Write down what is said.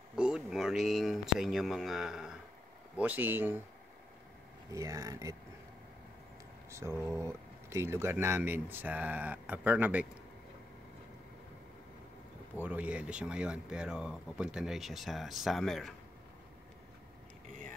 Good morning sa inyo mga bossing. Ayan. So, ito yung lugar namin sa Upernavik. Puro yelo siya ngayon, pero papunta na rin siya sa summer. Ayan.